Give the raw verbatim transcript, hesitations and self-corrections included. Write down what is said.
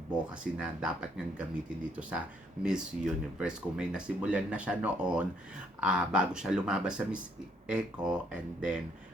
Advocacy na dapat niyang gamitin dito sa Miss Universe. Kung may nasimulan na siya noon, uh, bago siya lumabas sa Miss Eco, and then